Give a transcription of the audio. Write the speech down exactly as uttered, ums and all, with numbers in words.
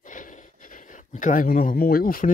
Dan krijgen we nog een mooie oefening.